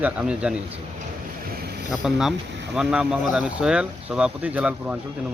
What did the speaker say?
আমি জানিয়েছি। আপনার নাম? আমার নাম মোহাম্মদ আমির সোহেল, সভাপতি, জালালপুর অঞ্চল তৃণমূল।